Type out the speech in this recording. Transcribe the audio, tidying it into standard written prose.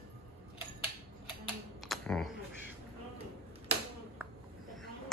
Oh.